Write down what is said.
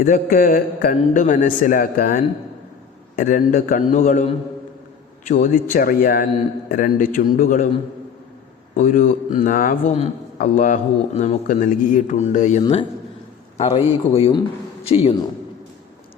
ഇതൊക്കെ കണ്ട് മനസ്സിലാക്കാൻ രണ്ട് കണ്ണുകളും ചോദിച്ചറിയാൻ രണ്ട് ചുണ്ടുകളും ഒരു നാവും അള്ളാഹു നമുക്ക് നൽകിയിട്ടുണ്ട് എന്ന് അറിയിക്കുകയും ചെയ്യുന്നു.